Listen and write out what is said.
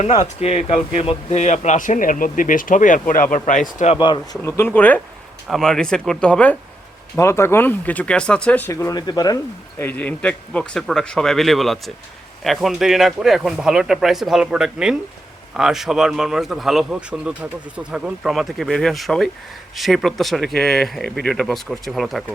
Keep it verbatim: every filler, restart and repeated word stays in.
না, আজকে কালকের মধ্যে আপনারা আসেন, এর মধ্যে বেস্ট হবে। এরপরে আবার প্রাইসটা আবার নতুন করে আমার রিসেট করতে হবে। ভালো থাকুন। কিছু ক্যাশ আছে, সেগুলো নিতে পারেন। এই যে ইনটেক বক্সের প্রোডাক্ট সব অ্যাভেলেবল আছে। এখন দেরি না করে এখন ভালো একটা প্রাইসে ভালো প্রোডাক্ট নিন। আর সবার মন মানসিকতা ভালো হোক, সুন্দর থাকুন, সুস্থ থাকুন, ট্রমা থেকে বের হয়ে আসুন সবাই, সেই প্রত্যাশা রেখে এই ভিডিওটা পোস্ট করছি। ভালো থাকুন।